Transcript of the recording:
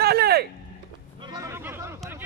¡Dale!